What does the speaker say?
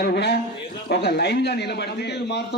కూడా ఒక లైన్ గా నిలబడితే.